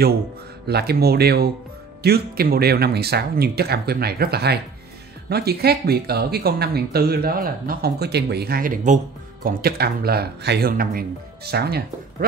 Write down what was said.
Dù là cái model trước cái model 5600 nhưng chất âm của em này rất là hay. Nó chỉ khác biệt ở cái con 5400 đó là nó không có trang bị hai cái đèn vu, còn chất âm là hay hơn 5600 nha.